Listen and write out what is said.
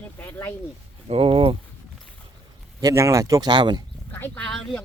8 ไร่นี่ โอ้ เฮ็ดหยังล่ะจกสาบ่นี่ ขายปลาเลี้ยง